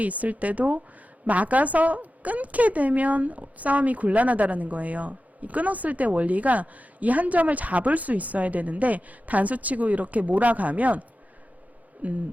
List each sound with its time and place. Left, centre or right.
0.0 s a woman's voice: right
12.0 s a woman's voice: right